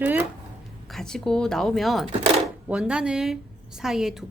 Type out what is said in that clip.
가지고 나오면 원단을 사이에